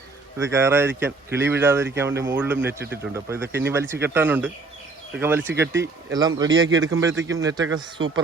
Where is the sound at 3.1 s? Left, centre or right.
Centre.